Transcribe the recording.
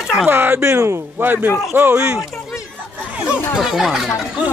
Vai Binu, vai Binu. Oh, troppo male.